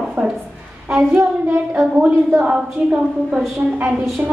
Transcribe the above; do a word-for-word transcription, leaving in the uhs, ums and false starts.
Efforts. As you all know that a goal is the object of a person's ambition.